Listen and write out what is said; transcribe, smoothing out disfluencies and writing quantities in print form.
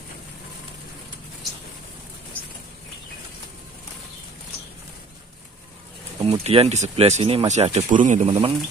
Kemudian di sebelah sini masih ada burung ya teman-teman.